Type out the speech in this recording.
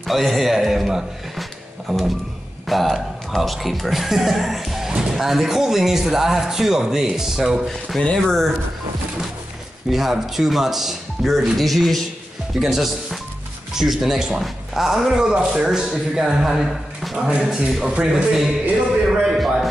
Oh yeah. I'm a bad housekeeper. And the cool thing is that I have two of these, so whenever we have too much dirty dishes, you can just choose the next one. I'm gonna go upstairs if you can hand it tea or bring the tea. It'll be ready by